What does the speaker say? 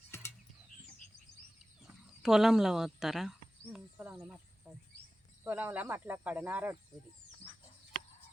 పొలంలో పోస్తారా? పొలంలో మట్ల కాడ, పొలంలో మట్ల కాడ నారడుతుంది.